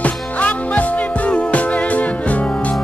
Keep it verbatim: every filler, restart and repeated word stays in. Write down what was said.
I must be moving.